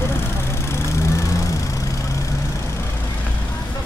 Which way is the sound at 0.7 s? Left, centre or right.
Left.